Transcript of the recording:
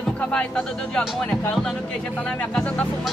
Nunca vai tá dando de amônia. Caiu lá no QG, tá na minha casa, tá fumando.